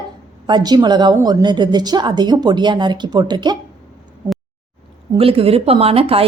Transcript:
பஜ்ஜி மிளகாவும் ஒன்று இருந்துச்சு, அதையும் பொடியாக நறுக்கி போட்டிருக்கேன். உங்களுக்கு விருப்பமான காய்.